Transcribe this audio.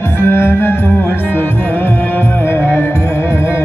Sănătoși să vă aflăm.